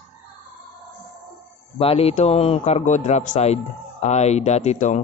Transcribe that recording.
Bali itong cargo drop side ay dati itong